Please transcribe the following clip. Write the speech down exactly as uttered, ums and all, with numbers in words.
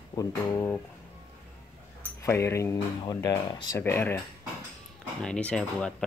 Untuk fairing Honda C B R ya. Nah, ini saya buat.